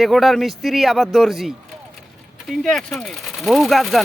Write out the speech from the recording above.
Recorder মিস্ত্রি আবার দর্জি, তিনটে একসঙ্গে। বহু কাজ জানে।